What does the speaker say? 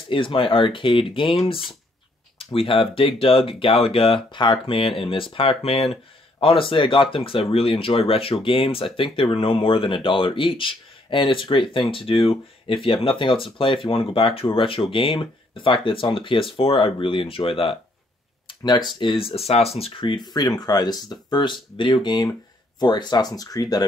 Is my arcade games. We have Dig Dug, Galaga, Pac-Man, and Ms. Pac-Man. Honestly, I got them because I really enjoy retro games. I think they were no more than $1 each, and it's a great thing to do if you have nothing else to play, if you want to go back to a retro game. The fact that it's on the PS4, I really enjoy that. Next is Assassin's Creed Freedom Cry. This is the first video game for Assassin's Creed that